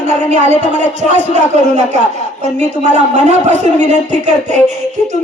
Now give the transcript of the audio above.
मी आले तर मला चहा सुद्धा करू नका, पण मी तुम्हाला मनापासून विनंती करते की तुम्ही.